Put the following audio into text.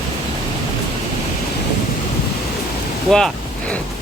പോവാ.